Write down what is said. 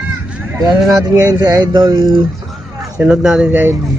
Kaya na natin ngayon si Idol. Sunod natin si